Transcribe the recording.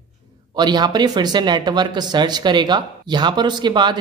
और यहाँ पर ये फिर से नेटवर्क सर्च करेगा। यहाँ पर उसके बाद।